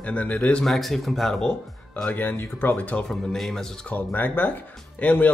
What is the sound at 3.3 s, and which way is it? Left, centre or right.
Speech, centre.